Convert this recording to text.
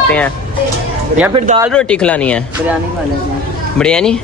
हैं या फिर दाल रोटी खिलानी है? बिरयानी खा लेते हैं। बिरयानी।